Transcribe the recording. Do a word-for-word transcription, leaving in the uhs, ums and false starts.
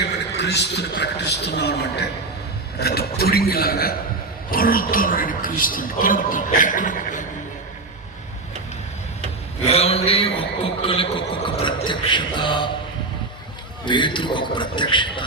క్రీస్తుని ప్రకటిస్తున్నాను అంటే పెద్ద పుడింగిలాగా పునరుత్థానుడైన క్రీస్తుని పునరుత్థానం ఎక్కడ ఉంది బైబిల్లో? ఏమండి, ఒక్కొక్కరికి ఒక్కొక్క ప్రత్యక్షత. పేతురుకు ఒక ప్రత్యక్షత.